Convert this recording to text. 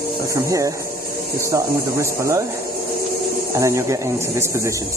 So from here, you're starting with the wrist below, and then you're getting to this position.